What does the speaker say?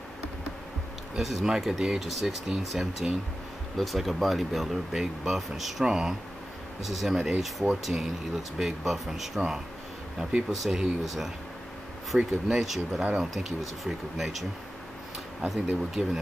This is Mike at the age of 16, 17. Looks like a bodybuilder, big, buff, and strong. This is him at age 14. He looks big, buff, and strong. Now, people say he was a freak of nature, but I don't think he was a freak of nature. I think they were giving him